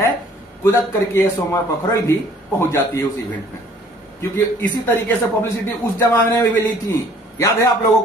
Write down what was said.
है, कुदक करके ये सोमा पोखरेल भी पहुंच जाती है उस इवेंट में, क्योंकि इसी तरीके से पब्लिसिटी उस जमाने में भी ली थी। याद है आप लोगों?